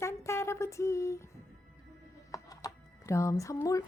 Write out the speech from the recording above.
산타 할아버지. 그럼 선물.